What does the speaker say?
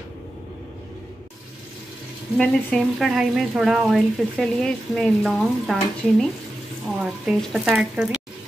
मैंने सेम कढ़ाई में थोड़ा ऑयल फिर से लिए, इसमें लौंग, दालचीनी और तेज़पत्ता ऐड कर रही हूँ।